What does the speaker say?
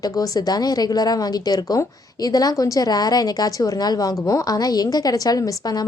முட்டைகோசு தானே ரெகுலராக வாங்கிட்டு இருக்கோம். இதெல்லாம் கொஞ்சம் ரேராக என்னைக்காச்சும் ஒரு நாள் வாங்குவோம். ஆனால் எங்கே கிடைச்சாலும் மிஸ் பண்ணாமல்.